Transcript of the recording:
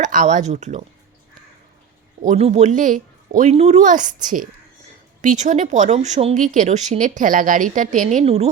আওয়াজ উঠল। অনু বললে, ওই নুরু আসছে। পিছনে পরম সঙ্গী কেরোসিনের ঠেলাগাড়িটা টেনে নুরু।